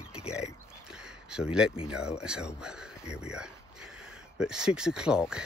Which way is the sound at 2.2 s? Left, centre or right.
Centre.